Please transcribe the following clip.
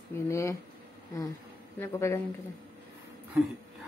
Gini. Nah, ini aku pegangin kita.